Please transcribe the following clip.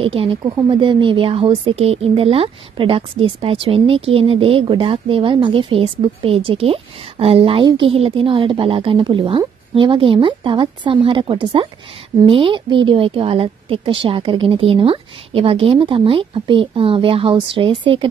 ඒ කියන්නේ කොහොමද මේ වෙයාහවුස් එකේ ඉඳලා ප්‍රොඩක්ට්ස් ඩිස්පැච් වෙන්නේ කියන දේ ගොඩාක් දේවල් මගේ Facebook page එකේ ලයිව් ගිහිල්ලා තියෙනවා, ඔයාලට බලා ගන්න පුළුවන්. ඒ වගේම තවත් සමහර කොටසක් මේ වීඩියෝ එකේ ඔයාලත් එක්ක ෂෙයා කරගෙන තියෙනවා. ඒ වගේම තමයි අපි වෙයාහවුස් රේස් එකට.